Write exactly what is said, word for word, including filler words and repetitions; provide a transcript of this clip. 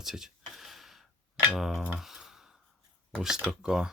Ось така.